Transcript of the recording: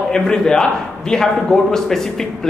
Everywhere. We have to go to a specific place.